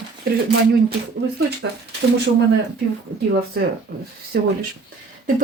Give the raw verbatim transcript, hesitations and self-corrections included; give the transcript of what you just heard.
Три манюньких листочка, тому що в мене пів кіла все всього лиш.